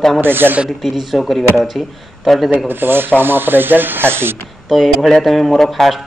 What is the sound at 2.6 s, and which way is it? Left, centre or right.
Rub, right.